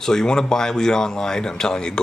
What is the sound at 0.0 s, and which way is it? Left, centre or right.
Speech, centre.